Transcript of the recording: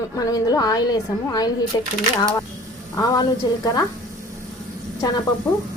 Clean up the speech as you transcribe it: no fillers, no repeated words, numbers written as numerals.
మనం ఇందులో ఆయిల్ వేసాము. ఆయిల్ హీట్ ఎక్కింది. ఆవాలు, జీలకర్ర, శనగపప్పు.